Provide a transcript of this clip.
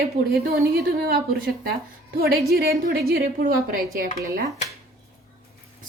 पूड हे दोन्हीही तुम्ही वापरू शकता. थोडे जिरे आणि थोडे जिरेपूड वापरायचे आपल्याला.